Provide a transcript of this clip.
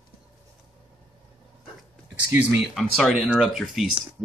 Excuse me, I'm sorry to interrupt your feast.